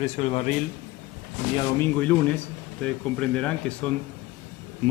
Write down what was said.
Precio del barril el día domingo y lunes. Ustedes comprenderán que son